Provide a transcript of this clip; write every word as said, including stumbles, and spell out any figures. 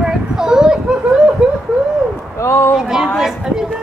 Cold. Oh my.